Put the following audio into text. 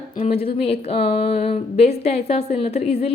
म्हणजे तुम्ही एक बेस द्यायचा असेल ना तर इझिली.